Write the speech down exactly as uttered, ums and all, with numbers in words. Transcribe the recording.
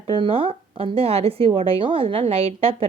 வந்து அரிசி உடையும். அதனால் லைட்டாக.